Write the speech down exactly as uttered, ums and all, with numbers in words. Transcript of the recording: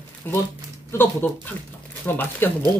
한번 뜯어보도록 하겠습니다. 그럼 맛있게 한번 먹어.